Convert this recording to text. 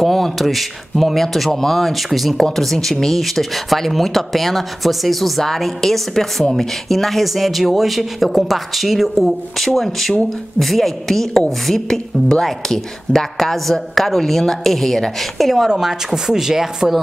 Encontros, momentos românticos, encontros intimistas. Vale muito a pena vocês usarem esse perfume. E na resenha de hoje eu compartilho o Chuanchu VIP ou VIP Black, da casa Carolina Herrera. Ele é um aromático fougère, foi